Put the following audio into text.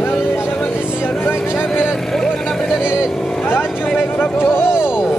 This is your track champion, boat number 38, Tan Ju Pei from Johor.